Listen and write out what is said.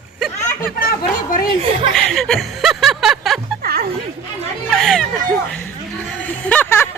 આ ટીપણા ભરી ભરીને.